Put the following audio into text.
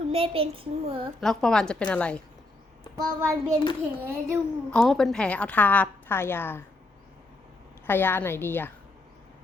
คุณแม่เป็นคิ้วเหรอ แล้วประวันจะเป็นอะไร ปาวานเป็นแผลดู อ๋อ เป็นแผลเอาทายา ทายาอันไหนดีอะ